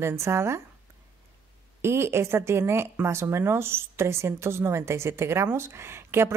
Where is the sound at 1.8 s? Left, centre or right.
Right.